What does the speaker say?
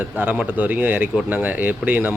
தரமட்டத்து வரைக்கும் இறக்கி ஓட்டினாங்க. எப்படி நம்ம.